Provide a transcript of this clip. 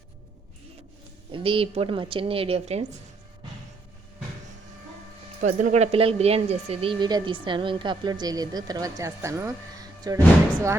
ఇది ఇప్పుడు మా చిన్న వీడియో ఫ్రెండ్స్. పొద్దున కూడా పిల్లలకి బిర్యానీ చేసేది వీడియో తీసినాను, ఇంకా అప్లోడ్ చేయలేదు, తర్వాత చేస్తాను. చూడండి ఫ్రెండ్స్.